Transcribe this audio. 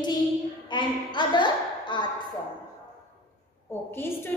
And other art form. Okay, students.